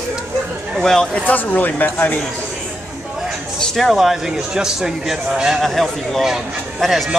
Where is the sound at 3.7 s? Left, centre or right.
Centre.